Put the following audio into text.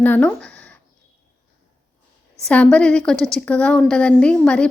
సాంబార్ ఇది కొంచెం చిక్కగా ఉంటుందండి, మరీ.